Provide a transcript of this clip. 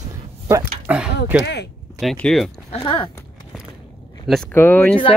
Okay. Thank you. Let's go inside.